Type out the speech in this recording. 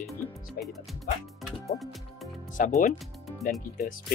Lagi supaya dia tak tertumpah. Sabun dan kita spray.